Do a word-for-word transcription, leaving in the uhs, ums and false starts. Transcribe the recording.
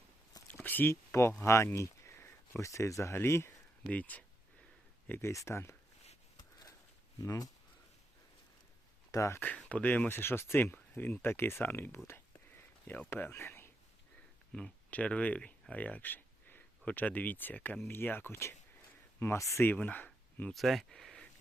Всі погані. Ось цей взагалі, дивіться, який стан. Ну. Так, подивимося, що з цим. Він такий самий буде. Я впевнений. Ну, червивий, а як же. Хоча дивіться, яка м'якоть масивна. Ну це.